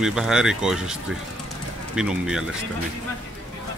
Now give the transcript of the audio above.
Vähän erikoisesti minun mielestäni.